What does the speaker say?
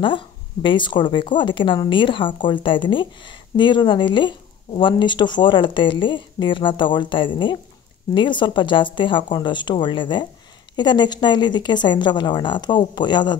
ಬೇಯಿಸ್ಕೊಳ್ಬೇಕು. ಅದಕ್ಕೆ ನಾನು ನೀರು ಹಾಕ್ಕೊಳ್ತಾ ಇದ್ದೀನಿ. ನೀರು ನಾನಿಲ್ಲಿ 1:4 ಅಳತೆಯಲ್ಲಿ ನೀರನ್ನ ತಗೊಳ್ತಾ ಇದ್ದೀನಿ. ನೀರು ಸ್ವಲ್ಪ ಜಾಸ್ತಿ ಹಾಕ್ಕೊಂಡಷ್ಟು ಒಳ್ಳೆಯದೇ. ಈಗ ನೆಕ್ಸ್ಟ್ ನಾನು ಇಲ್ಲಿ ಇದಕ್ಕೆ ಸೈಂಧವ ಲವಣ ಅಥವಾ ಉಪ್ಪು ಯಾವುದಾದ್ರೂ.